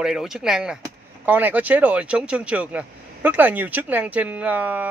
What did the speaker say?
Đầy đủ chức năng nè. Con này có chế độ chống trơn trượt nè. Rất là nhiều chức năng trên.